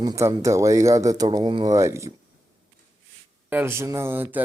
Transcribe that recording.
സംസ്ഥാനത്ത് വൈകാതെ തുടങ്ങുന്നതായിരിക്കും. ഇലക്ഷൻ.